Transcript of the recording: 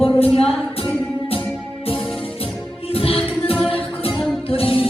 Обороняти. І так нелегко там тобі.